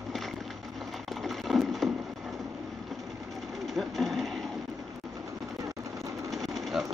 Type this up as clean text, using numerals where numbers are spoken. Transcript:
Up.